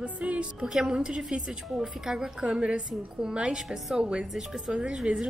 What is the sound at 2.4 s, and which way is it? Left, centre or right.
Speech, right.